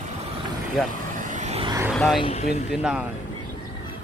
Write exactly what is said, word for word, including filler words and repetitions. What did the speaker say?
Yan. nine twenty-nine.